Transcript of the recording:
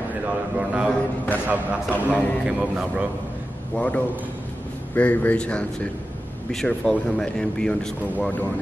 $100, bro. Now that's how long we came up now, bro. Waldo, very, very talented. Be sure to follow him at MB_Waldo on